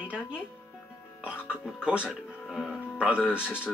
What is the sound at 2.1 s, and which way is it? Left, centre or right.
Speech, centre.